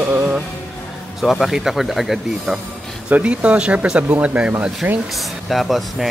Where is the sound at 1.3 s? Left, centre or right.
Centre.